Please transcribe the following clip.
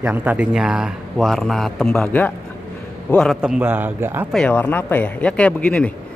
Yang tadinya warna tembaga, warna tembaga apa ya, warna apa ya? Ya kayak begini nih.